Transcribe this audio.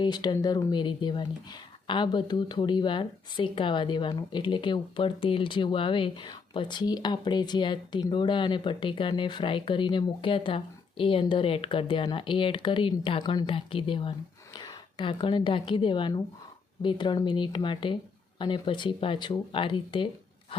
Paste અંદર ઉમેરી દેવાની. આ બધું થોડીવાર શેકાવા દેવાનું, એટલે કે ઉપર તેલ જેવું આવે પછી આપણે જે આ ટીંડોળા અને બટેકાને ફ્રાય કરીને મૂક્યા હતા એ અંદર એડ કરી દેવાના. એ એડ કરીને ઢાંકણ ઢાંકી દેવાનું. ઢાંકણ ઢાંકી દેવાનું 2-3 મિનિટ માટે અને પછી પાછું આ રીતે.